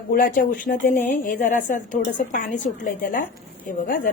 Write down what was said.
गुळाच्या उष्णतेने हे जरासं थोडंसं पाणी सुटलंय त्याला. हे बघा.